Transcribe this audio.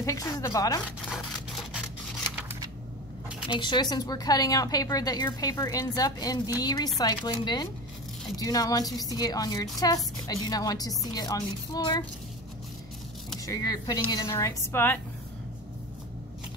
Pictures at the bottom. Make sure, since we're cutting out paper, that your paper ends up in the recycling bin. I do not want to see it on your desk. I do not want to see it on the floor. Make sure you're putting it in the right spot.